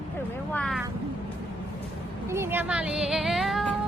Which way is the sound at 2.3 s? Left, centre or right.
Centre.